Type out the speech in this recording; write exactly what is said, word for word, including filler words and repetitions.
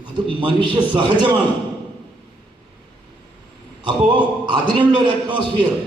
അത് മനുഷ്യ സഹജമാണ്. അപ്പോ അതിനുള്ളൊരു അറ്റ്മോസ്ഫിയർ.